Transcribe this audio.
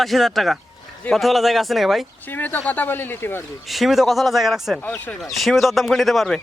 80,000 টাকা। কথা বলার জায়গা আছে নাকি ভাই? সীমিত কথা বলে নিতে পারবে। সীমিত কথা বলার জায়গা রাখছেন? অবশ্যই ভাই। সীমিত দাম করে নিতে পারবে।